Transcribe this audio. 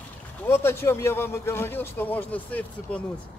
Вот о чем я вам и говорил, что можно сейф цепануть.